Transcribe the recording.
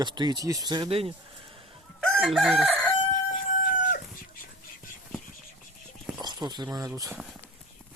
Стоїть, їсть всередині. І зараз. Хто це мене тут?